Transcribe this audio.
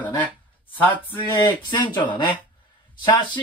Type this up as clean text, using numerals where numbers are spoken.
だね。撮影、汽船長だね。写真。